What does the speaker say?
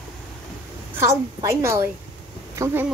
0,10. 0,10.